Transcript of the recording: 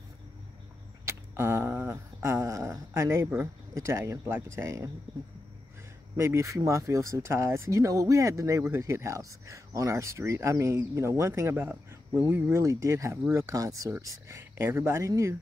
Our neighbor, Italian, black Italian, maybe a few mafioso ties. You know, we had the neighborhood hit house on our street. I mean, you know, one thing about when we really did have real concerts, everybody knew.